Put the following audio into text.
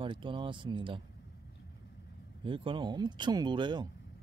마리 또 나왔습니다. 여기 거는 엄청 노래요.